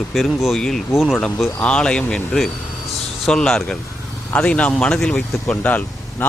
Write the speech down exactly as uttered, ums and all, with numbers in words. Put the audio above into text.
பெருங்கோயில் ஊனுடம்பு ஆலயம் என்று சொல்லார்கள். அதை நாம் மனதில் வைத்து கொண்டால்.